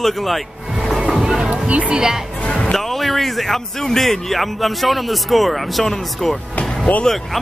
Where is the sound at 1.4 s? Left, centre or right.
Right.